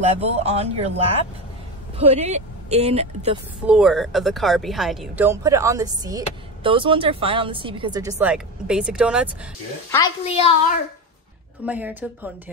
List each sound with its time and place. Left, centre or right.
0.2 s speech: centre
3.6 s speech: centre
9.8 s a woman's voice: centre
11.6 s speech: centre